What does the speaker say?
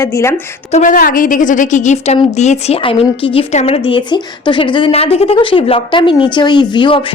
দিলাম। তোমরা তো আগেই দেখেছো যে কি গিফট আমি দিয়েছি, I mean কি গিফট আমরা দিয়েছি। তো সেটা যদি না দেখে থাকো, সেই ব্লগটা আমি নিচে ওই ভিউ।